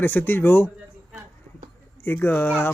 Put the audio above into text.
सतीश भाऊ एक.